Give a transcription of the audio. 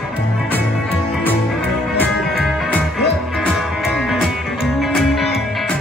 (no speech)